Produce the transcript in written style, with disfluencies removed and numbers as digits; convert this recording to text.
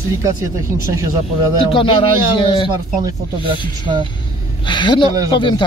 Specyfikacje techniczne się zapowiadają. Tylko na razie smartfony fotograficzne. No, powiem tak.